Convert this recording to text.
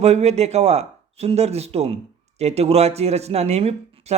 भव्य देखावा सुंदर दिसतो. चैत्यगृहाची रचना नेहमी.